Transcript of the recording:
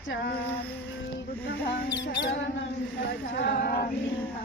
Buddhaṃ saraṇaṃ gacchāmi.